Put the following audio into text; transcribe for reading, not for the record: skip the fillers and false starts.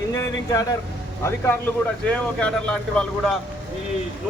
Engineering cadre అధికారులు కూడా, JO cadre లాంటి వాళ్ళు కూడా ఈ.